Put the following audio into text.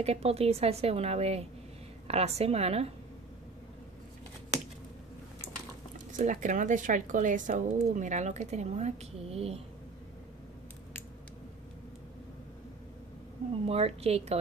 Que es para utilizarse una vez a la semana. Son las cremas de charcoal esa. Mira lo que tenemos aquí. Marc Jacobs.